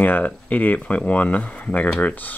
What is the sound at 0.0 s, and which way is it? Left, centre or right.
Speech, left.